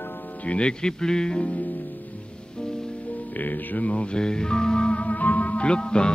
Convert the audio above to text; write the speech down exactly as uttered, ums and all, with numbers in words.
Tu n'écris plus et je m'en vais, clopin.